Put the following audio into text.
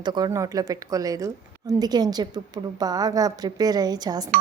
కూడా నోట్లో పెట్టుకోలేదు. అందుకే అని చెప్పి ఇప్పుడు బాగా ప్రిపేర్ అయ్యి చేస్తున్నాను.